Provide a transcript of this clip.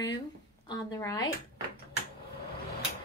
Room on the right.